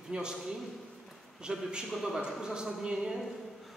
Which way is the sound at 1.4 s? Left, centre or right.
Centre.